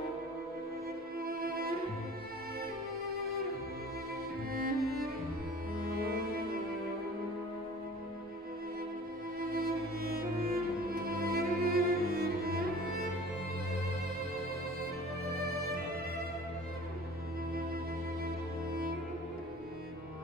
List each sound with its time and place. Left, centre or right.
1.2 s music: right
4.5 s music: right
9.4 s music: right
18.2 s music: right